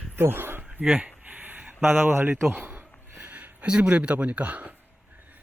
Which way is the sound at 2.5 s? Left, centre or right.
Right.